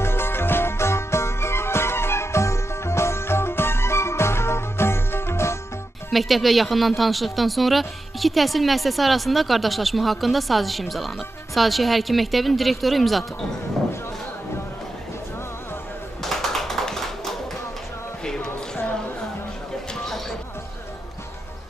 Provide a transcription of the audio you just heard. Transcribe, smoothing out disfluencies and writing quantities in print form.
Məktəblə yaxından tanışlıqdan sonra iki təhsil müəssisəsi arasında qardaşlaşma haqqında saziş imzalanıb. Sazişə hər iki məktəbin direktoru imza atıb.